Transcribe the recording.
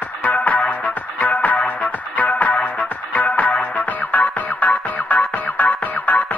(no speech)